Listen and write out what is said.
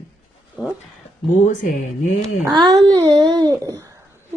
어? 모세는 아니.